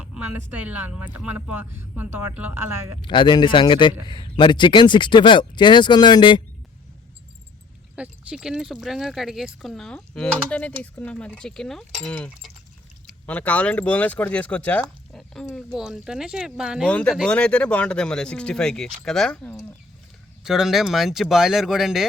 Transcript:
మన స్టైల్లో అనమాట, మన తోటలో అలాగా. అదండి సంగతి. మరి చికెన్ 65 చేసేసుకుందామండి. ఫస్ట్ చికెన్ని శుభ్రంగా కడిగేసుకున్నాం. బోన్తోనే తీసుకున్నాం అది చికెన్. మనకు కావాలంటే బోన్లెస్ కూడా చేసుకోవచ్చా? బోన్తోనే బాగానే. బోన్ అయితేనే బాగుంటుంది మళ్ళీ 65కి కదా. చూడండి, మంచి బాయిలర్ కూడా అండి.